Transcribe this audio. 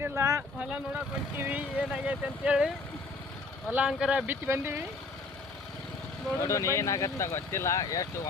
ಇಲ್ಲ, ಹೊಲ ನೋಡಕ್ ಹೊಂಟೀವಿ, ಏನಾಗೈತೆ ಅಂತೇಳಿ. ಹೊಲ ಅಂಕರ ಬಿತ್ತಿ ಬಂದೀವಿ. ನೋಡೋಣ ಏನಾಗತ್ತ ಗೊತ್ತಿಲ್ಲ. ಎಷ್ಟು.